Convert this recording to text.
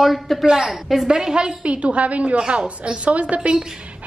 Plant. It's very healthy to have in your house. And so is the pink.